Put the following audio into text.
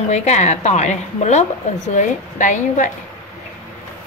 Với cả tỏi này, một lớp ở dưới đáy như vậy.